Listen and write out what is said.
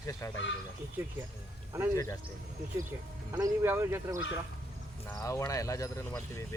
Start ಆಗಿದೆ ಜಾಸ್ತಿ. ಹೆಚ್ಚಕ್ಕೆ ಅಣ್ಣ? ಇತ್ತೀಚೆಗೆ ಜಾಸ್ತಿ ಆಗಿದೆ. ಹೆಚ್ಚಕ್ಕೆ. ಅಣ್ಣ, ನೀವು ಯಾವ ಜಾತ್ರೆಗೆ ಹೋಗ್ತೀರಾ? ನಾವು ಅಣ್ಣ ಎಲ್ಲ ಜಾತ್ರೆನೂ ಮಾಡ್ತೀವಿ.